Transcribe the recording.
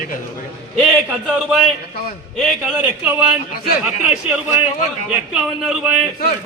1000 रुपये, 1051, 1100 रुपये, 51 रुपये.